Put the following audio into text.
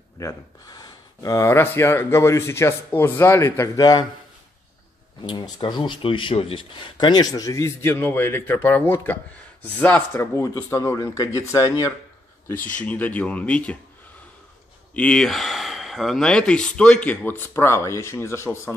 Рядом. Раз я говорю сейчас о зале, тогда скажу, что еще здесь. Конечно же, везде новая электропроводка. Завтра будет установлен кондиционер. То есть еще не доделан, видите? И на этой стойке, вот справа, я еще не зашел в